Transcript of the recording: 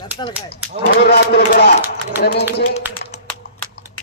అహోరాత్రులు కూడా శ్రమించి.